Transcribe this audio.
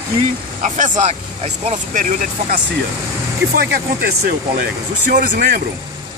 Aqui a FESAC, a Escola Superior de Advocacia. O que foi que aconteceu, colegas? Os senhores lembram?